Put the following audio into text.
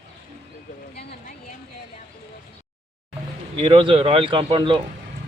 ఈరోజు రాయల్ కాంపౌండ్లో.